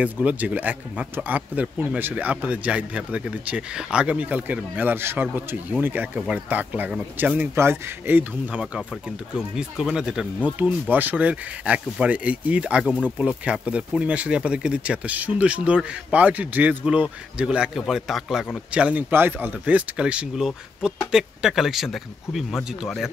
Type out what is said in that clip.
ড্রেসগুলো যেগুলো একমাত্র আপনাদের পূর্ণিমা শাড়ি, আপনাদের জাহিদ ভাই আপনাদেরকে দিচ্ছে আগামীকালকের মেলার সর্বোচ্চ ইউনিক একেবারে তাক লাগানো চ্যালেঞ্জিং প্রাইস। এই ধুমধামাকা অফার কিন্তু কেউ মিস করবে না, যেটা নতুন বছরের একেবারে এই ঈদ আগমন উপলক্ষে আপনাদের পূর্ণিমা শাড়ি আপনাদেরকে দিচ্ছে এত সুন্দর সুন্দর পার্টি ড্রেসগুলো, যেগুলো একেবারে তাক লাগানো challenging price. All the best কালেকশনগুলো, প্রত্যেকটা কালেকশন দেখেন খুবই মার্জিত আর।